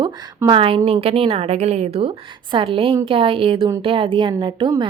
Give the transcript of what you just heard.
మా ఆయన్ని ఇంకా నేను అడగలేదు. సర్లే ఇంకా ఏది ఉంటే అది అన్నట్టు.